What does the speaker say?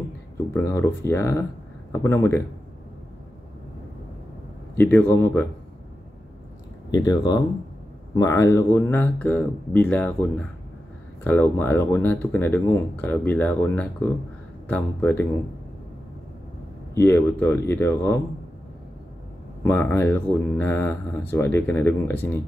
Jumpa dengan huruf ya. Apa nama dia? Idgham apa? Idgham ma'al ghunnah ke bila ghunnah? Kalau ma'al ghunnah tu kena dengung. Kalau bila ghunnah ke tanpa dengung. Ya, betul. Idgham ma'al ghunnah. Sebab dia kena dengung kat sini.